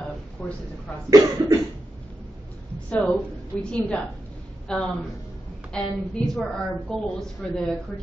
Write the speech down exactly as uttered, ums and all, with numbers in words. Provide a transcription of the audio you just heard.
Of courses across campus. So we teamed up. Um, and these were our goals for the curriculum.